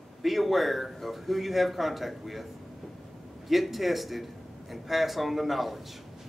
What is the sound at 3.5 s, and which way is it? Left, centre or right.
A man's voice, centre.